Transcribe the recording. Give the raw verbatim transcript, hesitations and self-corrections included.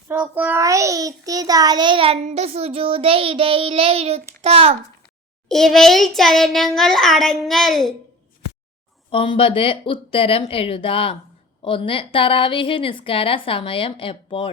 റുകൂഅ്, ഇഅ്തിദാല്, രണ്ട് സുജൂദ്, ഇടയിലെ ഇരുത്തം. ഇവയിൽ ചലനങ്ങൾ അടങ്ങൽ. ഒമ്പത്. ഉത്തരം എഴുതാം. ഒന്ന്. തറാവീഹ് നിസ്കാര സമയം എപ്പോൾ?